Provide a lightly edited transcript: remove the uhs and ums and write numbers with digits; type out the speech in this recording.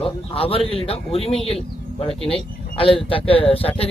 அவர்களிடம் உரிமையியல் வழக்கினை அல்லது தக்க சட்ட.